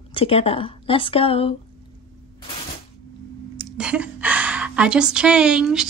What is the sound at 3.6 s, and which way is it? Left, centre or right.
A woman's voice, centre.